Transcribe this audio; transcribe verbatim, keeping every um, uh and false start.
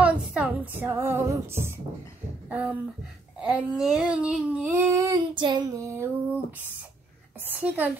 Songs, songs, songs. Um, and new, new, new, new, 시간.